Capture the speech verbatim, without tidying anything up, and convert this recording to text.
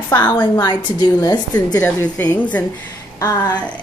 Following my to-do list and did other things, and uh,